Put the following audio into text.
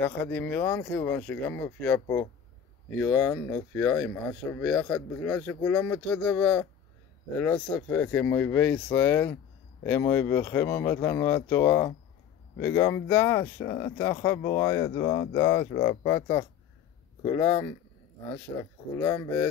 יחד עם איראן כמובן, שגם מופיע פה. איראן מופיעה עם אש"ף ביחד, בגלל שכולם אותו דבר. ללא ספק, הם אויבי ישראל, הם אויביכם, אומרת לנו התורה. וגם דאעש, אותה חבורה ידועה, דאעש והפת"ח, כולם, אש"ף, כולם בעצם.